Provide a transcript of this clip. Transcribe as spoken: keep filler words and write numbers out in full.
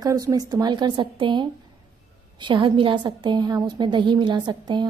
कर उसमें इस्तेमाल कर सकते हैं। शहद मिला सकते हैं हम उसमें, दही मिला सकते हैं।